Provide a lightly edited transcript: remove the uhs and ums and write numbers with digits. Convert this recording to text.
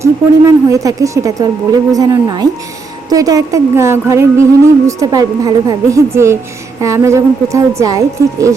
কী পরিমাণ হয়ে থাকে সেটা তো আর বলে বোঝানো নয়। তো এটা একটা ঘরের গৃহিণী বুঝতে পারবে ভালোভাবে যে আমরা যখন কোথাও যাই ঠিক।